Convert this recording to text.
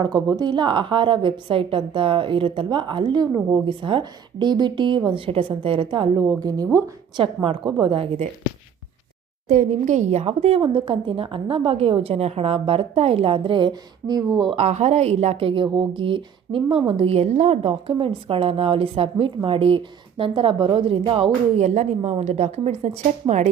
ಮಾಡ್ಕೋಬೋದು. ಇಲ್ಲ ಆಹಾರ ವೆಬ್ಸೈಟ್ ಅಂತ ಇರುತ್ತಲ್ವ, ಅಲ್ಲಿಯೂ ಹೋಗಿ ಸಹ DBT ಒಂದು ಸ್ಟೇಟಸ್ ಅಂತ ಇರುತ್ತೆ, ಅಲ್ಲೂ ಹೋಗಿ ನೀವು ಚೆಕ್ ಮಾಡ್ಕೋಬೋದಾಗಿದೆ. ಮತ್ತು ನಿಮಗೆ ಯಾವುದೇ ಒಂದು ಕಂತಿನ ಅನ್ನಭಾಗ್ಯ ಯೋಜನೆ ಹಣ ಬರ್ತಾ ಇಲ್ಲ ಅಂದರೆ ನೀವು ಆಹಾರ ಇಲಾಖೆಗೆ ಹೋಗಿ ನಿಮ್ಮ ಒಂದು ಎಲ್ಲ ಡಾಕ್ಯುಮೆಂಟ್ಸ್ಗಳನ್ನು ಅಲ್ಲಿ ಸಬ್ಮಿಟ್ ಮಾಡಿ ನಂತರ ಬರೋದ್ರಿಂದ ಅವರು ಎಲ್ಲ ನಿಮ್ಮ ಒಂದು ಡಾಕ್ಯುಮೆಂಟ್ಸ್ನ ಚೆಕ್ ಮಾಡಿ.